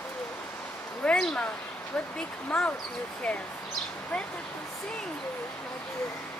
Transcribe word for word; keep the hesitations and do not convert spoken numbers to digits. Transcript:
Grandma, what big mouth you have. Better to sing it, my dear.